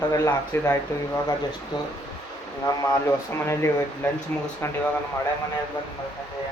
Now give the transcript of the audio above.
ಅವೆಲ್ಲ ಹಾಕ್ಸಿದ್ದಾಯ್ತು. ಇವಾಗ ಜಸ್ಟು ನಮ್ಮ ಅಲ್ಲಿ ಹೊಸ ಮನೇಲಿ ಲಂಚ್ ಮುಗಿಸ್ಕೊಂಡು ಇವಾಗ ನಮ್ಮ ಹಳೆ ಮನೆಯಲ್ಲಿ ಬಂದು ಮಲ್ಕೊಂಡೆ.